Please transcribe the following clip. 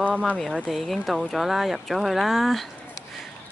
媽咪佢哋已經到咗啦，入咗去啦。